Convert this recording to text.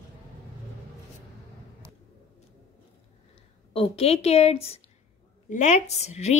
Okay kids, let's read.